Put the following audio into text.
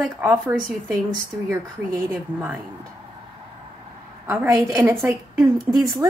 Like offers you things through your creative mind. All right, and it's like these little